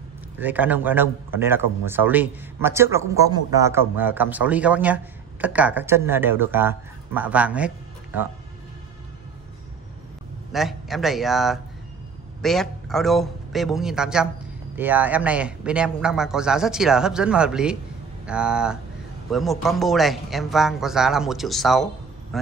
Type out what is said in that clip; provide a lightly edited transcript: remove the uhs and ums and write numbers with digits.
Dây Canon Canon, còn đây là cổng 6 ly. Mặt trước nó cũng có một cổng cắm 6 ly các bác nhé. Tất cả các chân đều được mạ vàng hết. Đó. Đây, em đẩy PS Audio P4800. Thì em này bên em cũng đang bán có giá rất chi là hấp dẫn và hợp lý. Với một combo này em vang có giá là 1,6 triệu.